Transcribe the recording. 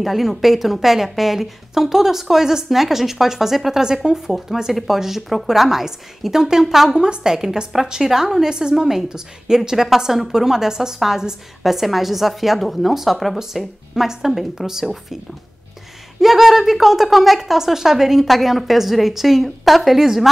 Ali no peito, no pele a pele, são todas coisas, né, que a gente pode fazer para trazer conforto, mas ele pode te procurar mais. Então tentar algumas técnicas para tirá-lo nesses momentos e ele estiver passando por uma dessas fases, vai ser mais desafiador, não só para você, mas também para o seu filho. E agora me conta como é que tá o seu chaveirinho, tá ganhando peso direitinho? Tá feliz demais?